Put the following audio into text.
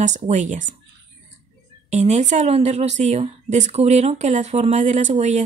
Las huellas. En el salón de Rocío descubrieron que las formas de las huellas.